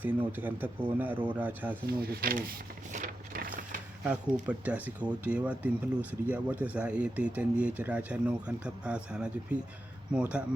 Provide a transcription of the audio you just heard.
Nāgaseno ca gandhabbo, naḷorājā janosabho, āgū pañcasikho ceva, timbarū suriyavacchasā. Ete caññe ca rājāno, gandhabbā saha rājubhi,